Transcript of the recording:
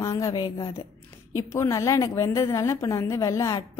மாங்காய் வேகாது. இப்போது நல்லா எனக்கு வெந்ததுனால இப்போ நான் வந்து வெல்லம் ஆட்.